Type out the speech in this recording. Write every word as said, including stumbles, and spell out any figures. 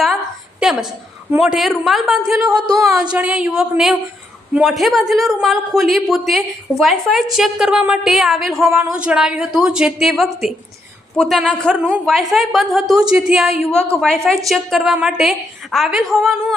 તેમજ મોઢે રૂમાલ બાંધેલો હતો. આ અજાણ્યા યુવકને મોઢે બાંધેલો રૂમાલ ખોલી પોતે વાઈફાઈ ચેક કરવા માટે આવેલ હોવાનું જણાવ્યું હતું. જે તે વખતે પોતાના ઘરનું વાઈફાઈ બંધ હતું, જેથી આ યુવક વાઈફાઈ ચેક કરવા માટે આવેલ હોવાનું.